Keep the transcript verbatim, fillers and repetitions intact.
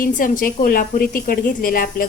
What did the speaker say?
तीन चमचे कोल्हापुरी तिखट घेतलेलं आपलं.